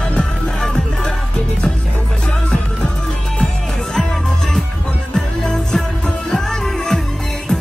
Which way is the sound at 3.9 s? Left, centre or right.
Centre.